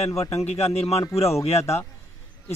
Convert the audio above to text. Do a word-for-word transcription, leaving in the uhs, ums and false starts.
व टंकी का निर्माण पूरा हो गया था।